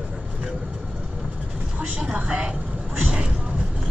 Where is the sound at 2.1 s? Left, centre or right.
Right.